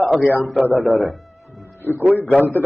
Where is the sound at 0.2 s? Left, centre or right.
Left.